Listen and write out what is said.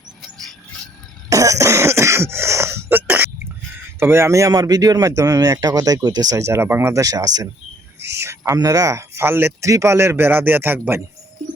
তবে আমি আমার ভিডিওর মাধ্যমে আমি একটা কথাই কইতে চাই, যারা বাংলাদেশে আছেন আপনারা পারলে ত্রিপালের বেড়া দিয়ে থাকবেন।